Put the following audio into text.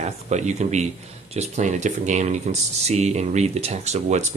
But you can be just playing a different game and you can see and read the text of what's